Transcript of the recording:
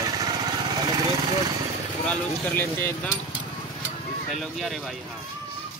पहले ब्रेक को पूरा लूज कर लेते हैं एकदम। फेल हो गया रे भाई। हाँ।